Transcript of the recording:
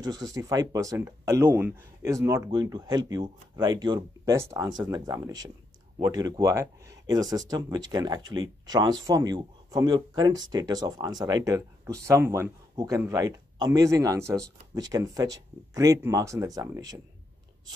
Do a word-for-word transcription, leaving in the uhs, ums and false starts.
To sixty-five percent alone is not going to help you write your best answers in the examination. What you require is a system which can actually transform you from your current status of answer writer to someone who can write amazing answers which can fetch great marks in the examination.